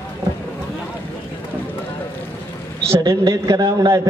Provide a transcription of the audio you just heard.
Sudden death ᱠᱟᱱᱟ, ᱚᱱᱟ।